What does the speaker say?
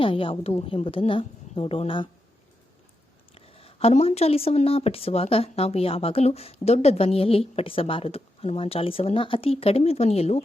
ಯಾವುದು ಎಂಬುದನ್ನು ನೋಡೋಣ. ಹನುಮಾನ್ ಚಾಲೀಸವನ್ನು ಪಠಿಸುವಾಗ ನಾವು ಯಾವಾಗಲೂ ದೊಡ್ಡ ಧ್ವನಿಯಲ್ಲಿ ಪಠಿಸಬಾರದು. ಹನುಮಾನ್ ಚಾಲೀಸವನ್ನು ಅತಿ ಕಡಿಮೆ ಧ್ವನಿಯಲ್ಲೂ.